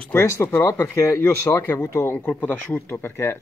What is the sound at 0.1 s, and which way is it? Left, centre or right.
Speech, left.